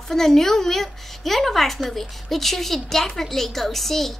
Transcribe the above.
For the new Universe movie, which you should definitely go see.